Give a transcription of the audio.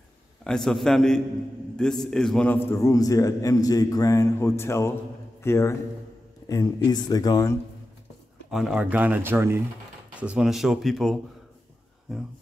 All right, so family, this is one of the rooms here at MJ Grand Hotel here in East Legon on our Ghana journey. So I just want to show people, you know,